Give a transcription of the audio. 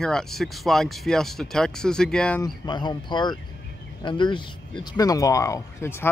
Here at Six Flags Fiesta, Texas again, my home park. And it's been a while. It